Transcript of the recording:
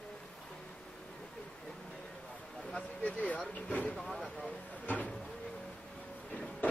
80 kg यार, इतनी जल्दी कहाँ जाता हूँ।